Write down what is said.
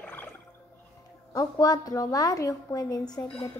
O cuatro, varios pueden ser de.